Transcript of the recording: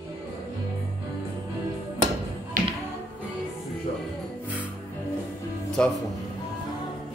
Tough one.